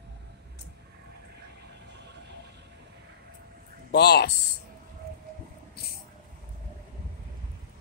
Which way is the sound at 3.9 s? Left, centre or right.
Left.